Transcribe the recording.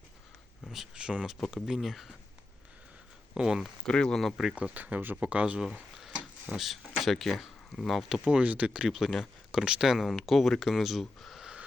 Ось, що у нас по кабіні. Ну, вон крила, наприклад, я вже показував. Ось всякі на автопоїзди кріплення, кронштейни, вон коврики внизу.